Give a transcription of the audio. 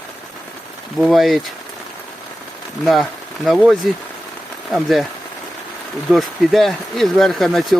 Бувають на навозі, там, де дощ піде, і зверху на цьому.